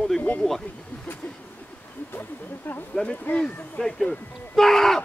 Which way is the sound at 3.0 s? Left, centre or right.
Left.